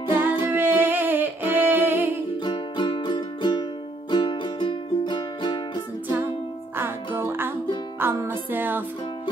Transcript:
Valerie. Sometimes I go out by myself.